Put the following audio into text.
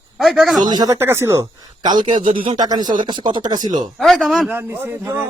40,000 টাকা ছিল। কালকে যে দুজন টাকা নিছে ওদের কাছে কত টাকা ছিল? এই দামান। নিচে।